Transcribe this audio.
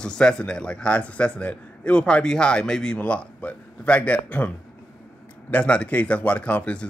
Success in that, like high success in that, it would probably be high, maybe even locked. But the fact that that's not the case, that's why the confidence is.